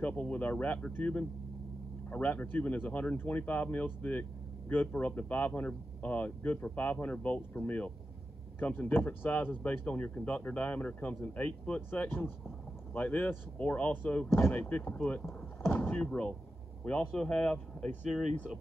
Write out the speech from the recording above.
Coupled with our Wraptor tubing. Our Wraptor tubing is 125 mils thick, good for up to 500, good for 500 volts per mil. Comes in different sizes based on your conductor diameter. Comes in 8-foot sections like this, or also in a 50-foot tube roll. We also have a series of